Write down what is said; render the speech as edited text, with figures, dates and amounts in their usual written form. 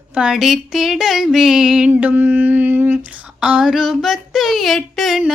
படித்திடல் வேண்டும். 68.